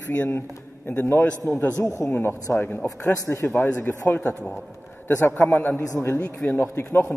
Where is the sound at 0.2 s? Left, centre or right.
Left.